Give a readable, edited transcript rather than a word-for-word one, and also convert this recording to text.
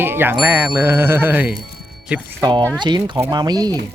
อย่างแรกเลย 12 ชิ้นของมามี่